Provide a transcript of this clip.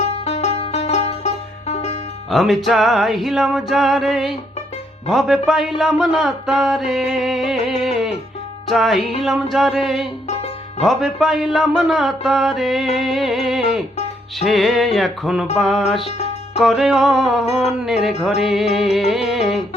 আমি চাইলাম যারে ভবে পাইলাম না তারে, চাইলাম যারে ভবে পাইলাম না তারে, সে এখন বাস করে অন্যের ঘরে।